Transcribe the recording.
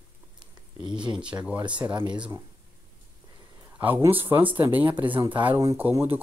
E, gente, agora será mesmo? Alguns fãs também apresentaram um incômodo.